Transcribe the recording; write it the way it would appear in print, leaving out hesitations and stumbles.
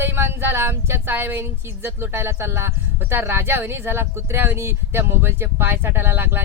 इमान झाला, आमच्या चाय बहिणींची इज्जत लुटायला चालला होता. राजावणी झाला कुत्र्यावणी, त्या मोबाईलचे पाय चाटायला लागला.